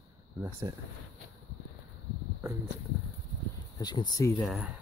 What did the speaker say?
And that's it. And as you can see there,